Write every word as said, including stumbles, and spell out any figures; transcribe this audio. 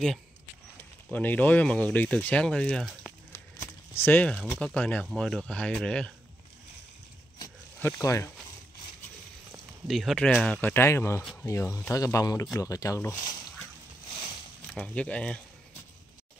Còn này đối với mọi người đi từ sáng tới xế mà không có coi nào, moi được hai rễ hết coi rồi. Đi hết ra coi trái rồi mà giờ thấy cái bông được được rồi cho luôn. Rồi dứt e.